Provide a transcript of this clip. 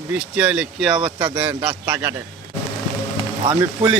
বৃষ্টি হইলে কি অবস্থা দেন রাস্তাঘাটে। আমি পুলিশ।